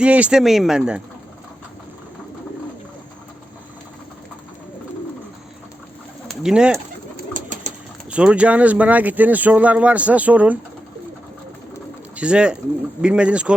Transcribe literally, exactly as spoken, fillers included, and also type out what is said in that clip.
Diye istemeyin benden. Yine soracağınız, merak ettiğiniz sorular varsa sorun. Size bilmediğiniz